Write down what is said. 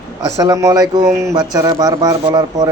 আসসালামু আলাইকুম। বাচ্চারা বারবার বলার পরে।